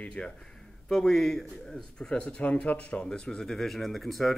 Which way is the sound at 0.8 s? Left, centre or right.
Centre.